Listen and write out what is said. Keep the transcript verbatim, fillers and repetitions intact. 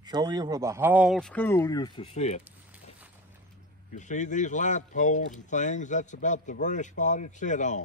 Show you where the Hall School used to sit. You see these light poles and things, that's about the very spot it sit on.